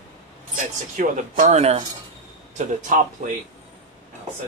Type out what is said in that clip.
that secure the burner to the top plate. And I'll set